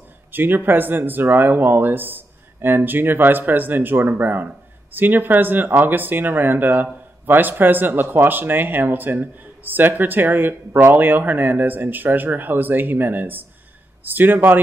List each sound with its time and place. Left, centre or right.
0.3 s speech: right